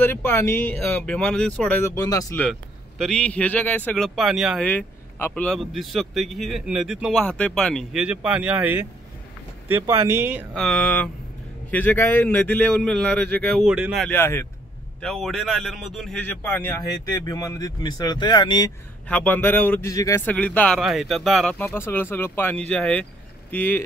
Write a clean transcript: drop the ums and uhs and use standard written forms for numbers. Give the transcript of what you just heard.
जरी पाणी भीमा नदीत सोडायचं बंद असलं तरी हे जे काय सगळं पाणी आहे आपल्याला दिसू शकतं की हे नदीतनं वाहतंय पाणी. हे जे पाणी आहे ते पाणी हे जे काय नदीला येऊन मिळणारे जे काय ओढे नाले आहेत त्या ओढे नाल्यांमधून हे जे पाणी आहे ते भीमा नदीत मिसळतंय आणि ह्या बंधाऱ्यावरती जे काय सगळी दार आहे त्या दारातनं आता सगळं सगळं पाणी जे आहे ती.